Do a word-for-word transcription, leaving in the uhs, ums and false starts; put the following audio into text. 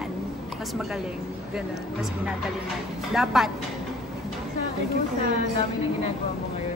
Mas magaling, ganun. Mas ginagalingan. Dapat. Sa, ano, sa dami ng ginagawa mo ngayon,